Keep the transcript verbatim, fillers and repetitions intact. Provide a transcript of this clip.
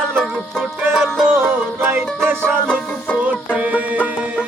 শালুক ফুটে লো, রাইতে শালুক ফোটে।